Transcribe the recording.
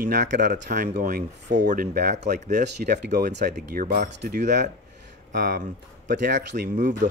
Knock it out of time going forward and back like this. You'd have to go inside the gearbox to do that. But to actually move the